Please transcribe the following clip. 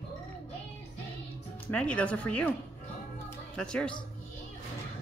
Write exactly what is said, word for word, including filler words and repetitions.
Maggie, those are for you. That's yours.